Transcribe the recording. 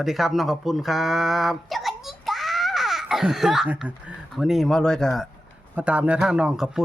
วัสดีครับน้องขอบคุณครับ สวัสดีค่ะ วันนี้หมารวยกับมาตามแนวทางน้องขอบปุ้น